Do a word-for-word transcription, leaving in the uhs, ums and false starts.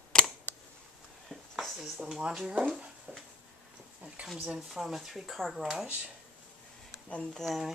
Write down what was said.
This is the laundry room. It comes in from a three-car garage, and then